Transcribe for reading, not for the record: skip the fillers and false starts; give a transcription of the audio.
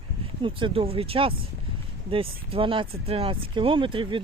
Ну, це довгий час, десь 12-13 кілометрів від.